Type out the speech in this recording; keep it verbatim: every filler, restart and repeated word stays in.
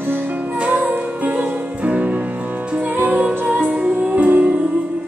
Love me dangerously.